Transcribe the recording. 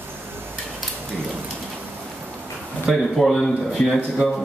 I played in Portland a few nights ago.